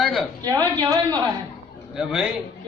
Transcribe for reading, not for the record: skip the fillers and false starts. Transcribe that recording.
કહેવાય કહેવાય માં. એ ભાઈ.